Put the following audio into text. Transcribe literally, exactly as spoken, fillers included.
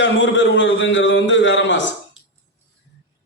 நூறு பேர் விழுறதுங்கிறது வந்து வேற மாசு.